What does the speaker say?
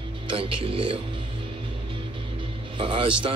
Thank you, Leo. I stand.